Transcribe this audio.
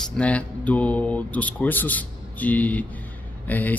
né, dos cursos de